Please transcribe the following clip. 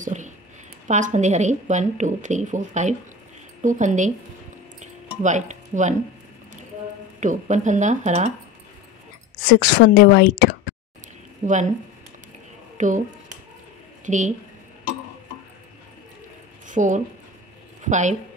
Sorry 5 फंदे हरे, 1 2 3 4 5, 2 फंदे white, 1 2, 1 फंदा हरा, 6 फंदे वाइट, 1 2 3 4 5।